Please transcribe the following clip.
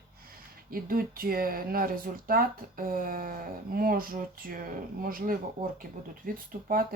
Ідуть на результат, можливо, орки будуть відступати.